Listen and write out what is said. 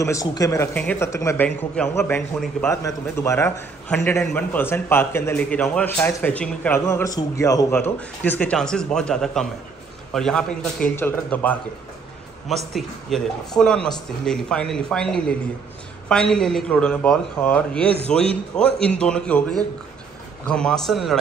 तुम्हें सूखे में रखेंगे तब तक मैं बैंक होके आऊँगा। बैंक होने के बाद मैं तुम्हें दोबारा 101% पार्क के अंदर लेके जाऊँगा और शायद फेचिंग भी करा दूँगा अगर सूख गया होगा तो, जिसके चांसेस बहुत ज़्यादा कम है। और यहाँ पे इनका खेल चल रहा है दबा के मस्ती, ये देखो फुल ऑन मस्ती ले ली, फाइनली ले ली, फाइनली ले ली क्लोडो ने बॉल। और ये जोई और इन दोनों की हो गई है घमासान लड़ाई।